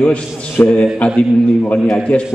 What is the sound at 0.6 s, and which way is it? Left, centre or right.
Speech, left.